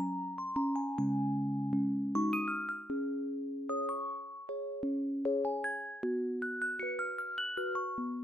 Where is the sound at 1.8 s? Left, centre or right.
Left.